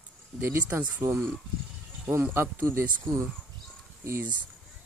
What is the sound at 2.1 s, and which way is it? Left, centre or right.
Speech, right.